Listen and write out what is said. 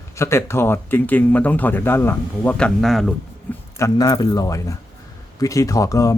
Step ถอดจริง ๆ มันต้องถอดจากด้านหลัง เพราะว่ากันหน้าหลุด กันหน้าเป็นรอยนะ วิธีถอดก็